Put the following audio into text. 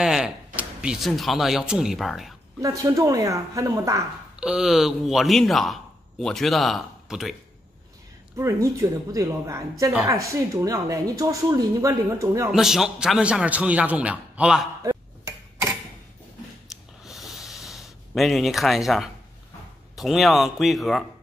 哎，比正常的要重一半了呀。那挺重的呀，还那么大。我拎着，我觉得不对。不是你觉得不对，老板，咱得按实际重量来。你找手拎，你给我拎个重量。那行，咱们下面称一下重量，好吧？美女，你看一下，同样规格。